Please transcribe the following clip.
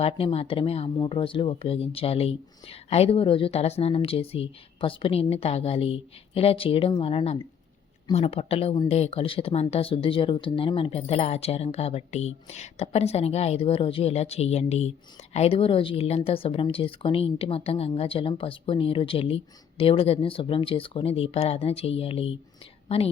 వాటిని మాత్రమే ఆ 3 రోజులు ఉపయోగించాలి. ఐదవ రోజు తలస్నానం చేసి పసుపు నీరుని తాగాలి. ఇలా చేయడం వలన మన పొట్టలో ఉండే కలుషితమంతా శుద్ధి జరుగుతుందని మన పెద్దల ఆచారం కాబట్టి తప్పనిసరిగా ఐదవ రోజు ఇలా చేయండి. ఐదవ రోజు ఇల్లంతా శుభ్రం చేసుకొని ఇంటి మొత్తం గంగాజలం, పసుపు నీరు జల్లి దేవుడి గదిని శుభ్రం చేసుకొని దీపారాధన చేయాలి. మన.